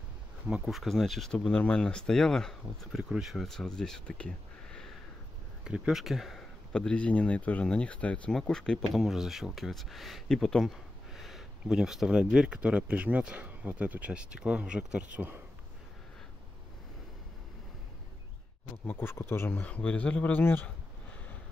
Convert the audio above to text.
Макушка, значит, чтобы нормально стояла, вот прикручиваются вот здесь вот такие крепежки подрезиненные тоже, на них ставится макушка и потом уже защелкивается. И потом будем вставлять дверь, которая прижмет вот эту часть стекла уже к торцу. Вот макушку тоже мы вырезали в размер.